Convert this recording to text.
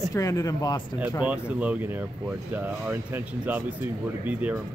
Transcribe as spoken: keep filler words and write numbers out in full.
Stranded in Boston. At Boston Logan Airport. Uh, our intentions obviously were to be there in